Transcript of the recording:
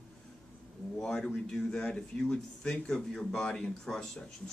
Why do we do that? If you would think of your body in cross-section.